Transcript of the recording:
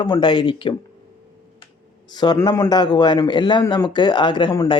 ഉണ്ടായിരിക്കും. സ്വർണമുണ്ടാകുവാനും എല്ലാം നമുക്ക് ആഗ്രഹമുണ്ടായിരിക്കും.